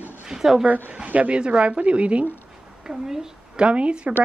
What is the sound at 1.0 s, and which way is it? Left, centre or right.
Speech, right.